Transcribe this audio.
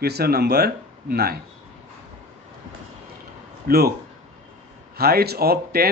Question number 9. Look, heights of 10